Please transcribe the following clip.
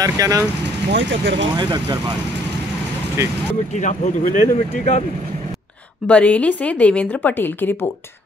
Sir क्या नाम? मोहित अग्रवाल। मोहित अग्रवाल। ठीक। मिट्टी का फोटो ले लो, मिट्टी का। बरेली से देवेंद्र पटेल की रिपोर्ट।